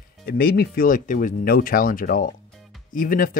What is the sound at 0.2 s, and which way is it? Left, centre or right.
Speech, left.